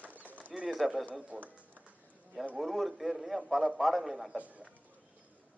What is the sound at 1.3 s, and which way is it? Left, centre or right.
Speech, right.